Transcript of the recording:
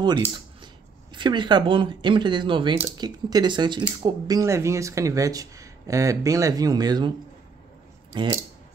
Favorito. Fibra de carbono M390, que interessante, ele ficou bem levinho esse canivete, bem levinho mesmo.